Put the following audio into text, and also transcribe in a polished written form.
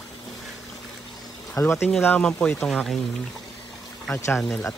Halwatin nyo lamang po itong aking channel at